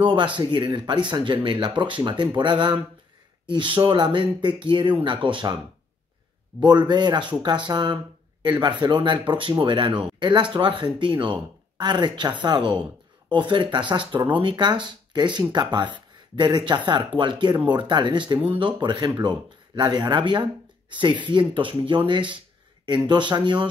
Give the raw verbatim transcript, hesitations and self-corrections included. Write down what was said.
No va a seguir en el Paris Saint-Germain la próxima temporada y solamente quiere una cosa: volver a su casa, el Barcelona, el próximo verano. El astro argentino ha rechazado ofertas astronómicas que es incapaz de rechazar cualquier mortal en este mundo, por ejemplo, la de Arabia, seiscientos millones en dos años.